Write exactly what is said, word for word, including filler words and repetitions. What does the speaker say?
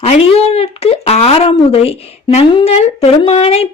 அடியோருக்கு ஆரமுதை நங்கள் பெருமானை.